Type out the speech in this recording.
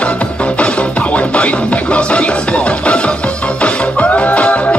Powered by Negros Beats Club.